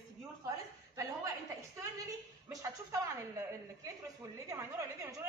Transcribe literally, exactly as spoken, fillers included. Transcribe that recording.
Vestibule خالص. فاللي هو انت externally مش هتشوف طبعا ال- ال clitoris وال labia minora وال labia majora.